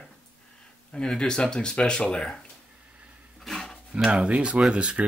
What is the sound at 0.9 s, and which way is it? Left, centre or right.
Speech, centre.